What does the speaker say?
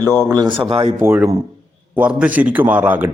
ലോകങ്ങളിൽ സദാ ഇപ്പോഴും വർദ്ധിച്ചിരിക്കുമാറാകട്ടെ.